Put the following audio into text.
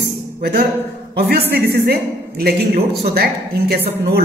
Whether obviously this is a lagging load, so that in case of no